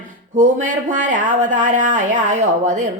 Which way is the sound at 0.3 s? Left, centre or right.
Right.